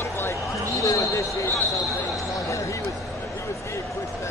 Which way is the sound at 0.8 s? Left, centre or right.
Left.